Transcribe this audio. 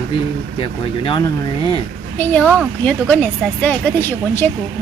Thì tiệc của chú nhau này. Thế nhớ, khi tôi có nè sạch sẽ, có thể chịu quần chết của.